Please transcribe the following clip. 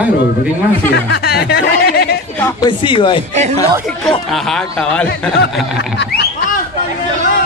Claro, ¿por qué más? Pues sí, vaya. Es lógico. Ajá, cabal.